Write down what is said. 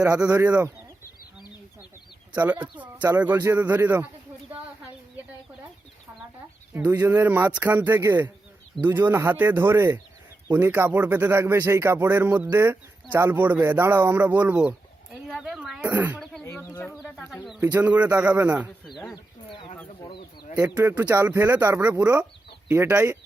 হাতে ধরিয়ে দাও, চালের কলসি হাতে ধরিয়ে দাও। দুইজনের মাঝখান থেকে দুজন হাতে ধরে উনি কাপড় পেতে থাকবে, সেই কাপড়ের মধ্যে চাল পড়বে। দাঁড়াও, আমরা বলবো। এইভাবে মায়ের কাপড়ে ফেলে দিব, পিছন ঘুরে তাকাইবে না। পিছন ঘুরে তাকাবে না, একটু একটু চাল ফেলে তারপরে পুরো ইয়েটাই।